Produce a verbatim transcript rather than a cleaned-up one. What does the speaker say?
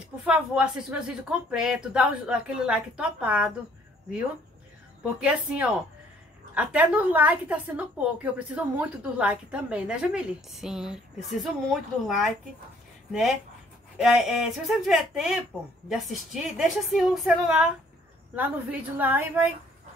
Por favor, assista meus vídeos completos, dá aquele like topado, viu? Porque assim, ó, até no like tá sendo pouco. Eu preciso muito do like também, né, Jamile? Sim. Preciso muito do like, né? É, é, se você não tiver tempo de assistir, deixa assim o celular lá no vídeo lá e vai.